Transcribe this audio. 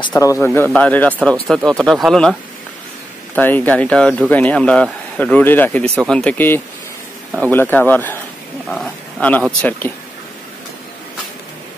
রাস্তার অবস্থা, বাইরের রাস্তার অবস্থা অতটা ভালো না, তাই গাড়িটা ঢুকাইনি, আমরা রোডে রাখি দিচ্ছি, ওখান থেকেই ওগুলাকে আবার আনা হচ্ছে আর কি।